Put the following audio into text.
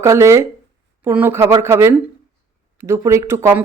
সকালে পূর্ণ খাবার খাবেন, দুপুরে একটু কম।